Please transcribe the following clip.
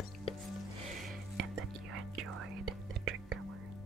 And that you enjoyed the trigger words.